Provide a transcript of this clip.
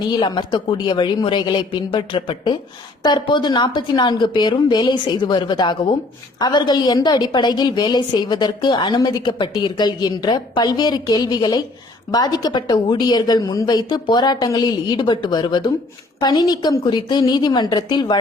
பணியில் அமர்த்தக்கூடிய வழிமுறைகளை பின்பற்றப்பட்டு தற்போது 44 பேரும் வேலை செய்து வருவதாகவும், அவர்கள் எந்த அடிப்படையில் வேலை செய்வதற்கு அனுமதிக்கப்பட்டீர்கள் என்ற பல்வேறு கேள்விகளை பாதிக்கப்பட்ட ஊழியர்கள் முன்வைத்து போராட்டங்களில் ஈடுபட்டு வருவதும், பணி நீக்கம் குறித்து நீதிமன்றத்தில்.